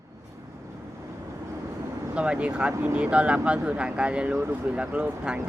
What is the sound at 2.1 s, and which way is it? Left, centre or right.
Speech, centre.